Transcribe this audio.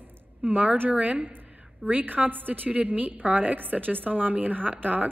margarine, reconstituted meat products such as salami and hot dogs.